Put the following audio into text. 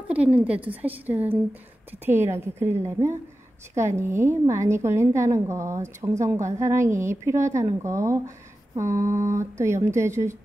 그리는데도 사실은 디테일하게 그리려면 시간이 많이 걸린다는 거, 정성과 사랑이 필요하다는 거, 또 염두에